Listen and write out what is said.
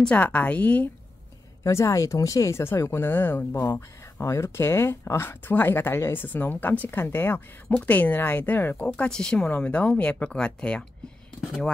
남자아이, 여자아이 동시에 있어서 요거는 뭐 이렇게 두 아이가 달려 있어서 너무 깜찍한데요. 목대에 있는 아이들 똑같이 심어 놓으면 너무 예쁠 것 같아요. 이